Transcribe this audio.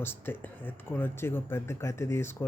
వస్తే ఎత్తుకొని వచ్చి ఇగో పెద్ద కత్తి తీసుకొని.